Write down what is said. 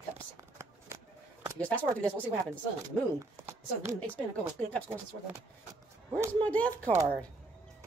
Cups. Just fast forward through this, we'll see what happens. The sun, the moon, the sun, the moon, Ace of Pentacles, Queen of Cups, Swords, Swords. Where's my death card?